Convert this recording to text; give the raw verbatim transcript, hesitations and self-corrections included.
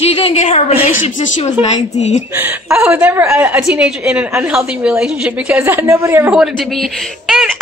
She didn't get her relationship since she was nineteen. I was never a, a teenager in an unhealthy relationship because nobody ever wanted to be in.